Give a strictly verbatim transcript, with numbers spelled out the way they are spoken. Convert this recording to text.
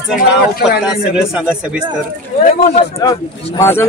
नाव, पत्ता सगळं सांगा सविस्तर. माझं.